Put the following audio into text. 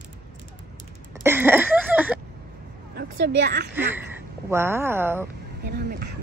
اكتب يا أحمد. Wow. يا من أحمد.